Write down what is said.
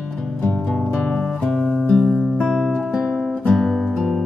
(no speech)